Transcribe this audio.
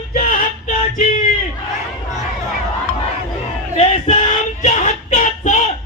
आमच्या हक्काची, पैसा आमच्या हक्काचा.